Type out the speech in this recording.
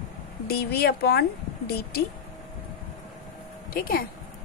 dv upon dt, ठीक है।